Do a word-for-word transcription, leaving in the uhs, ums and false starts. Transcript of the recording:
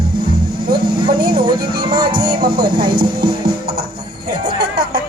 หนูวันนี้หนูยินดีมากที่มาเปิดไฮที่นี่